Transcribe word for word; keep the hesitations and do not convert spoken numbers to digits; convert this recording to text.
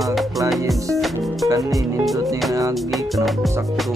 clients. Kani nindot ni agi kanang sakto.